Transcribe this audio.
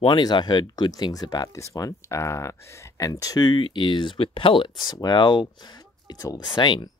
One is I heard good things about this one, and two is with pellets. Well, it's all the same.